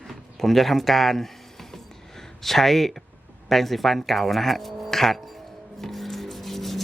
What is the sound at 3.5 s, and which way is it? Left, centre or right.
Speech, centre.